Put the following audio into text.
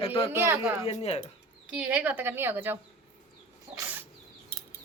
একটু একটু নিয়ে আগা। ইয়ে নিয়ে। কি এই কথা নিয়ে আগা যাও।